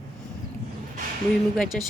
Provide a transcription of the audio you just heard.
भुईमुगाच्या.